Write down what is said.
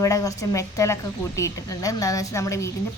ഇവിടെ കുറച്ച് മെറ്റലൊക്കെ കൂട്ടിയിട്ടിട്ടുണ്ട്. എന്താണെന്ന് വെച്ചാൽ നമ്മുടെ വീടിന്റെ